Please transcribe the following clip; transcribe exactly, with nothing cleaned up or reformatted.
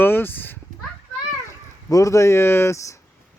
Buradayız.